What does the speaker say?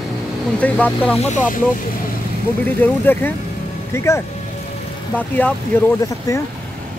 उनसे ही बात कराऊंगा, तो आप लोग वो वीडियो ज़रूर देखें, ठीक है। बाकी आप ये रोड देख सकते हैं।